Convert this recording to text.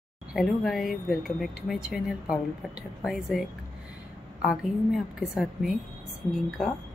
Hello guys, welcome back to my channel Parul Pathak Vizag. आ गई हूँ मैं आपके साथ में सिंगिंग का।